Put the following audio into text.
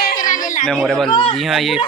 Memorable. जी हाँ, ये।